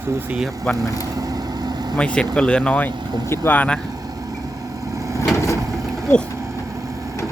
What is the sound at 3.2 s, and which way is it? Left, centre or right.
Speech, left.